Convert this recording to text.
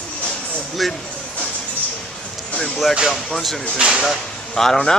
I'm bleeding. I didn't black out and punch anything, did I? I don't know.